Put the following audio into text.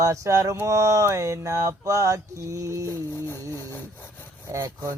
বাসার ময়না পাখি এখন।